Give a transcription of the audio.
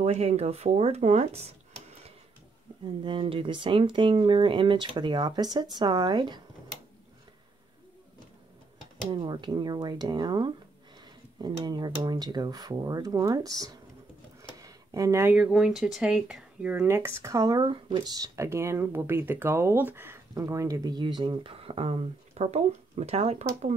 Go ahead and go forward once, and then do the same thing, mirror image for the opposite side, and working your way down, and then you're going to go forward once. And now you're going to take your next color, which again will be the gold. I'm going to be using purple, metallic purple.